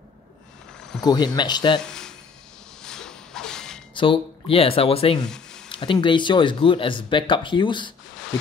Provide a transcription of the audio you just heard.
Go ahead and match that. So yeah, as I was saying, I think Glacior is good as backup heals.